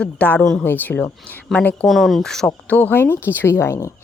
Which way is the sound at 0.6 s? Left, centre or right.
Left.